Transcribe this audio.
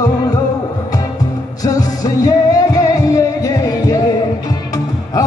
Low. Just say yeah, yeah, yeah, yeah, yeah.